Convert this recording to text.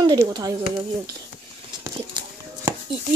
들이고 다 이거 여기.